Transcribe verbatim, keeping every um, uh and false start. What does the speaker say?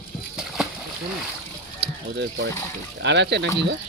ওদের পরে আর আছে নাকি গো?